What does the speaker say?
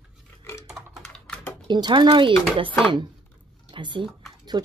Internal is the same. You can see two.